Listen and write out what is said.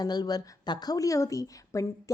चॅनलवर दाखवली होती, पण.